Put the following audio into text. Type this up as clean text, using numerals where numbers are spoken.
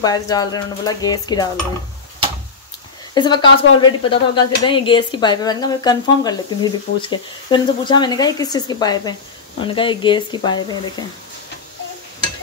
Pipe डाल रहे हैं, उन्होंने बोला गैस की डाल रहे हैं। इस वक्त को ऑलरेडी पता था, वकास कहते हैं ये गैस की पाइप है। मैंने कहा मैं कंफर्म कर लेती हूँ फिर भी पूछ के। फिर उनसे पूछा, मैंने कहा ये किस चीज़ की पाइप है, उन्होंने कहा ये गैस की पाइप है। देखें।